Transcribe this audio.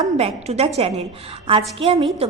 Back to the channel. আজকে আমি